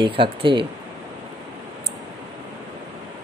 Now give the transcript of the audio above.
लेखक थे।